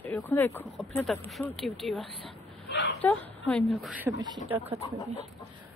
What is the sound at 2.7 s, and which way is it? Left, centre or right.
Speech, left.